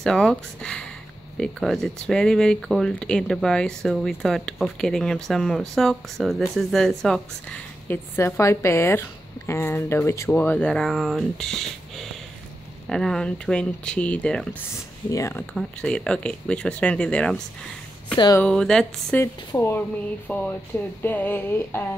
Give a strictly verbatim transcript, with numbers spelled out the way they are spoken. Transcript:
Socks because it's very very cold in Dubai, so we thought of getting him some more socks. So this is the socks. It's a five pair, and uh, which was around around twenty dirhams. Yeah, I can't see it. Okay, which was twenty dirhams. So that's it for me for today. And